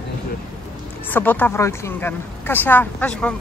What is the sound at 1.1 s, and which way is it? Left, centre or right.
Speech, centre.